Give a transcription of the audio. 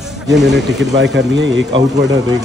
ये मैंने ticket bye कर ली है, एक आउटवर्ड और एक।